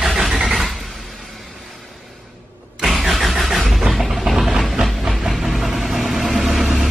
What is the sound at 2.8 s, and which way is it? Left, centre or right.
Vehicle, centre.